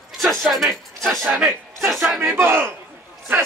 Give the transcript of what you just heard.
Chce se mi, chce se mi, chce se mi B! Chce.